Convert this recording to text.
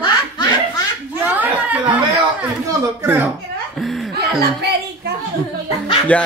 Yo no la veo y no lo creo. La perica. Ya.